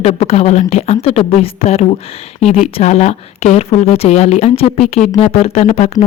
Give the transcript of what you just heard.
డబ్బు కావాలంటే అంత డబ్బు ఇస్తారు. ఇది చాలా కేర్ఫుల్గా చేయాలి అని చెప్పి కిడ్నాపర్ తన పక్కన.